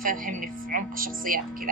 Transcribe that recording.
تفهمني في عمق الشخصيات كذا.